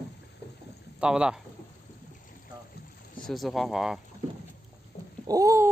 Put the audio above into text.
大不大？湿湿滑滑。哦。